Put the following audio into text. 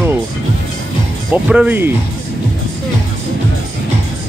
Poprvé.